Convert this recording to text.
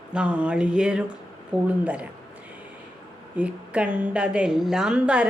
നാളികേരം പൂളും തരാം. ഇക്കണ്ടതെല്ലാം തരാം.